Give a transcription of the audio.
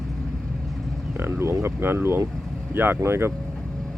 งานหลวงครับงานหลวงยากหน่อยครับ